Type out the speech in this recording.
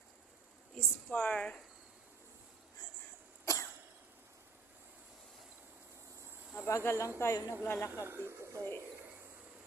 Spar. Mabagal lang tayo naglalakad dito kay.